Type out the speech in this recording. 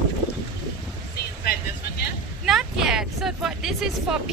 See inside this one yet? Not yet. So what this is for.